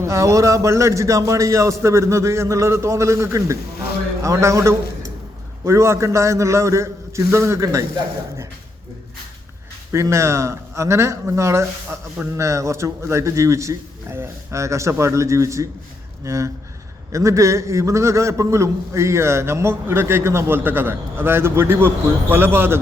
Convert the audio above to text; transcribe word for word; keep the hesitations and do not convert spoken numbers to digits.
ഓരോ വെള്ളം അടിച്ചിട്ടാകുമ്പോഴാണ് ഈ അവസ്ഥ വരുന്നത് എന്നുള്ളൊരു തോന്നൽ നിങ്ങൾക്കുണ്ട്. അതുകൊണ്ട് അങ്ങോട്ട് ഒഴിവാക്കണ്ട എന്നുള്ള ഒരു ചിന്ത നിങ്ങൾക്കുണ്ടായി. പിന്നെ അങ്ങനെ നിങ്ങളുടെ പിന്നെ കുറച്ച് ഇതായിട്ട് ജീവിച്ച്, കഷ്ടപ്പാടിൽ ജീവിച്ച്, എന്നിട്ട് ഇപ്പം നിങ്ങൾക്ക് എപ്പെങ്കിലും ഈ നമ്മ ഇവിടെ കേൾക്കുന്ന പോലത്തെ കഥ, അതായത് വെടിവെപ്പ്, കൊലപാതകം.